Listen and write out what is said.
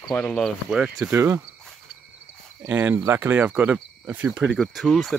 Quite a lot of work to do, and luckily I've got a few pretty good tools that